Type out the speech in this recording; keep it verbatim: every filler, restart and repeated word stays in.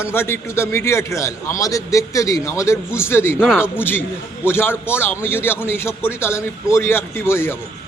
Convert it to the media trial. আমাদের দেখতে দিন, আমাদের বুঝতে দিন, না, না। আমরা বুঝি। বোঝার পর আমি যদি এখন এইসব করি, তাহলে আমি প্রো রিয়াক্টিভ হয়ে যাব।